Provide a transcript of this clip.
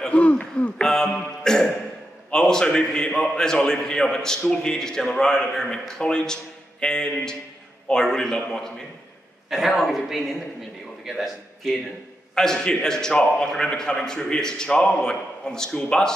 Welcome. I also live here, as I live here, I went to school here just down the road at Merrimack College, and I really love my community. And how long have you been in the community altogether as a kid? And as a kid, as a child. I can remember coming through here as a child, like on the school bus.